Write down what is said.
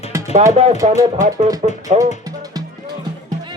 बाबा साने हात वरती हो.